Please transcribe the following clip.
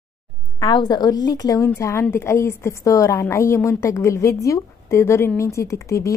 عاوزه اقولك لو انت عندك اي استفسار عن اي منتج بالفيديو تقدري ان انت تكتبيه.